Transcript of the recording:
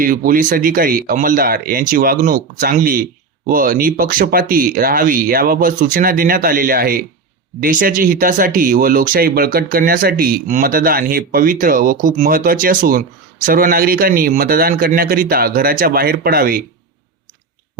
Police अधिकारी, अंमलदार यांची वागणूक चांगली व निपक्षपाती राहावी याबाबत सूचना देण्यात आलेल्या आहे. देशाच्या हितासाठी व लोकशाही बळकट करण्यासाठी मतदान हे पवित्र व खूप महत्त्वाचे असून सर्व नागरिकांनी मतदान करण्याकरिता घराच्या बाहेर पडावे.